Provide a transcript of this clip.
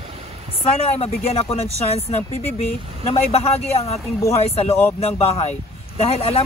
Sana ay mabigyan ako ng chance ng PBB na maibahagi ang aking buhay sa loob ng bahay. Dahil alam